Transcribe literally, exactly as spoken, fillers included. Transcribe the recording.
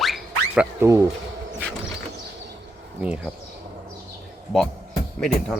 ประตู นี่ครับ เบาะไม่เด่นเท่า